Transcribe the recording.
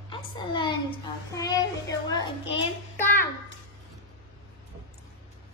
Excellent. Okay, read the word again. Gone.